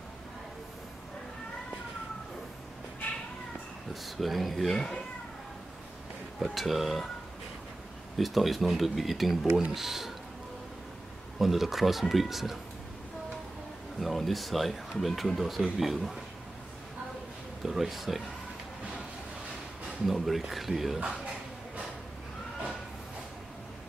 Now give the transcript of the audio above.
The swelling here, but this dog is known to be eating bones. One of the crossbreeds. Now on this side, ventral dorsal view, the right side, not very clear.